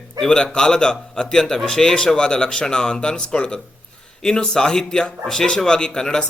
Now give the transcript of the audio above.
ಇವರ ಕಾಲದ ಅತ್ಯಂತ ವಿಶೇಷವಾದ ಲಕ್ಷಣ ಅಂತ ಅನಿಸ್ಕೊಳ್ತದೆ. ಇನ್ನು ಸಾಹಿತ್ಯ, ವಿಶೇಷವಾಗಿ ಕನ್ನಡ.